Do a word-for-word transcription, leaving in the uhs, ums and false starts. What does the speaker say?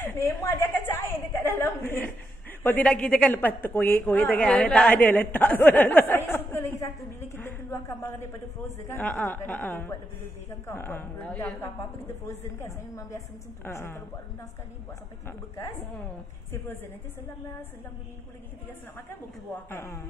Memang dia akan cair dekat dalam ni. Kalau tidak kita kan lepas terkorek-korek tu kan, Yelah. Tak ada letak. Saya suka lagi satu, bila kita keluarkan barang daripada frozen kan, kadang Ah, ah, ah, ah. kita buat lebih-lebih kan, kau buat Ah, ah. rendang ke apa-apa kita frozen kan. Saya memang biasa macam tu. Saya Ah, ah. kalau buat rendang sekali buat sampai tiga bekas, Hmm. saya frozen. Nanti selang lah, selang dua minggu lagi kita rasa nak makan, baru keluarkan. Ah, ah.